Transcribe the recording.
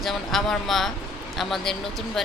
যেমন আমার মা আমাদের নতুন বাড়ি।